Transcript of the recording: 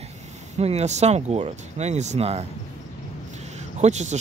Ну, не на сам город, но я не знаю. Хочется,